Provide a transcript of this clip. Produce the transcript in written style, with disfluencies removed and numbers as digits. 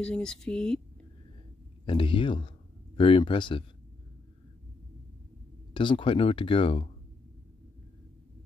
Using his feet. And a heel. Very impressive. Doesn't quite know where to go.